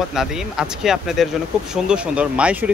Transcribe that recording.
নাদিম। আজকে আপনাদের জন্য খুব সুন্দর সুন্দর মাইসুরি।